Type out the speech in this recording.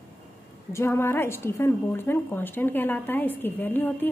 जो हमारा Stephen Boltzmann constant कहलाता है। इसकी वैल्यू होती है।